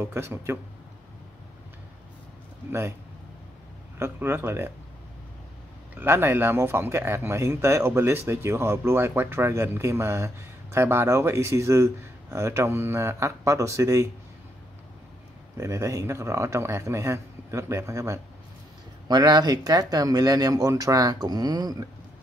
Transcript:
Focus một chút. Đây, rất rất là đẹp. Lá này là mô phỏng cái art mà hiến tế Obelisk để triệu hồi Blue Eye White Dragon khi mà khai ba đấu với Ishizu ở trong Arc Battle City. Đây này thể hiện rất rõ trong art cái này ha, rất đẹp ha các bạn. Ngoài ra thì các Millennium Ultra cũng.